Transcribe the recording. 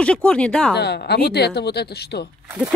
Уже корни, да. Да. А вот это что? Да.